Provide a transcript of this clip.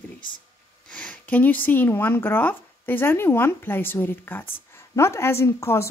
Degrees. Can you see in one graph, there's only one place where it cuts, not as in cos.